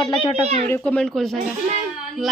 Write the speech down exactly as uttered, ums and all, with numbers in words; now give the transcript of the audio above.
वाटला छोटासा video comment करून सांगा.